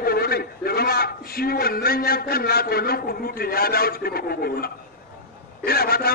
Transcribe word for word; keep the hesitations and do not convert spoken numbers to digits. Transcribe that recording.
Din ya zama shi wannan yankan naka, wannan kullutun ya dawo cikin makogoro na. Ina fata.